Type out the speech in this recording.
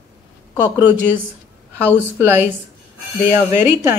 Cockroaches, houseflies, they are very tiny.